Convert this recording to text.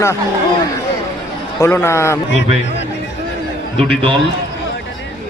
না, হলো না। করবে দুটি দল।